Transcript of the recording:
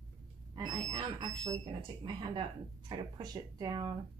And I am actually going to take my hand out and try to push it down.